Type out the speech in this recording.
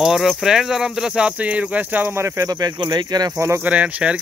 और फ्रेंड्स अल्हम्दुलिल्लाह से आपसे यही रिक्वेस्ट है, आप हमारे फेसबुक पेज को लाइक करें, फॉलो करें एंड शेयर।